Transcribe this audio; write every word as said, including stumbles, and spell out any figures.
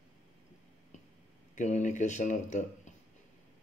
Communication of the.